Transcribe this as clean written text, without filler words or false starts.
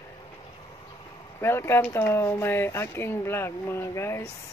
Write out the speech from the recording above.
Welcome to my aking vlog, mga guys.